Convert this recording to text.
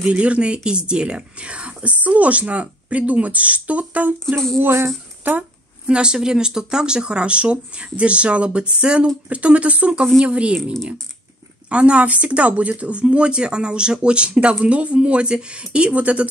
Ювелирные изделия. Сложно придумать что-то другое, да, в наше время, что также хорошо держало бы цену. Притом эта сумка вне времени. Она всегда будет в моде, она уже очень давно в моде. И вот этот